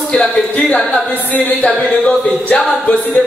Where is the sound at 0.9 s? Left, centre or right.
Left.